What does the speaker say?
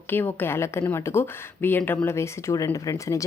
ఒకే ఒక యాలక్కని మటుకు బియ్యం డ్రమ్ములో వేసి చూడండి ఫ్రెండ్స్.